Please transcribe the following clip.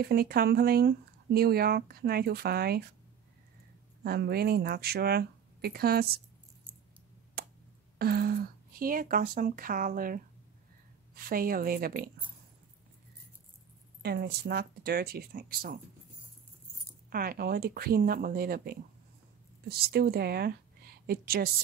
Tiffany Company, New York, 925. I'm really not sure because here got some color fade a little bit, and it's not the dirty thing, so I already cleaned up a little bit, but still there. It just